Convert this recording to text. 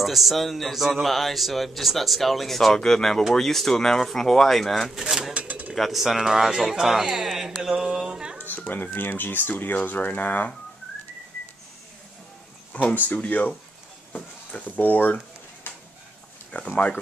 The sun is in my eyes, so I'm just not scowling at you. It's all good, man. But we're used to it, man. We're from Hawaii, man. Yeah, man. We got the sun in our eyes all the time. Hello. So we're in the VMG studios right now. Home studio. Got the board. Got the microphone.